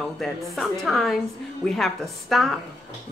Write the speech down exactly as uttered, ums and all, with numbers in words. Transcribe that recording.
That sometimes we have to stop.